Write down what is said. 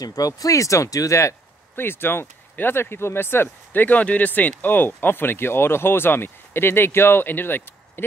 Bro, please don't do that. Please don't. And other people mess up. They're gonna do this saying, oh, I'm gonna get all the hoes on me. And then they go and they're like,